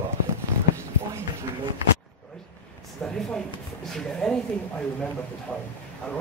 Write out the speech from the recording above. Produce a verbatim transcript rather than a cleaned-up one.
I used to buy a little notebook, right? So that if I, so that anything I remember at the time, I'll